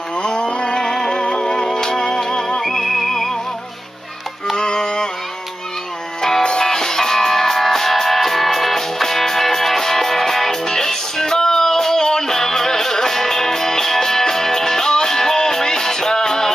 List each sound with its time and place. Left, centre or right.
0.2 s music: left
0.7 s music: left
2.6 s music: centre
4.6 s music: left
6.6 s music: centre